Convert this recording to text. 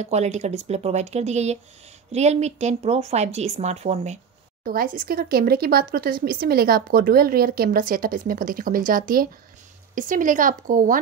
Quality का display provide कर दी गई है Realme 10 Pro 5G smartphone में। तो गाइस इसके अगर कैमरे की बात करूँ तो इसमें मिलेगा आपको dual rear camera setup इसमें आपको देखने को मिल जाती है। इसमें मिलेगा आपको।